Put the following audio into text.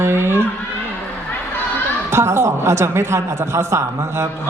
Part part สอง อาจจะไม่ทันอาจจะ part สามมั้งครับ